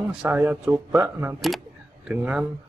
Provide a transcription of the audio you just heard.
Saya coba nanti dengan